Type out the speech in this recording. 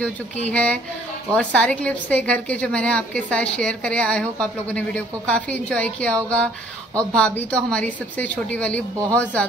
हो चुकी है और सारे क्लिप्स थे घर के जो मैंने आपके साथ शेयर करे। I hope आप लोगों ने वीडियो को काफ़ी इंजॉय किया होगा। और भाभी तो हमारी सबसे छोटी वाली बहुत ज़्यादा।